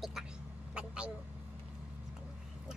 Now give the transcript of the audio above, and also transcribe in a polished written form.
Tika. Bantay mo.